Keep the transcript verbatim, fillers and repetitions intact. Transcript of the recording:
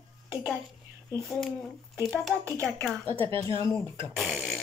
T'es caca. T'es papa, t'es caca. Oh, t'as perdu un mot, Lucas.